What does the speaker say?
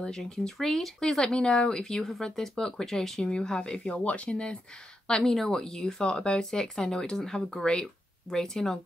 Jenkins Reid. Please let me know if you have read this book, which I assume you have if you're watching this. Let me know what you thought about it, because I know it doesn't have a great rating on